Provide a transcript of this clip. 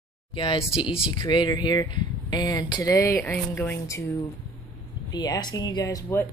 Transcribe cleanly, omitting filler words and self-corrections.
Guys, TEC Creator here, and today I am going to be asking you guys what